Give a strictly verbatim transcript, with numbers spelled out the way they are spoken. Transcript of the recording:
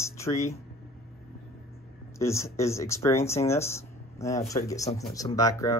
Tree is, is experiencing this. I'll try to get something, some background.